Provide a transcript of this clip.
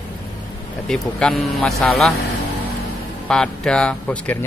Jadi bukan masalah pada box gearnya.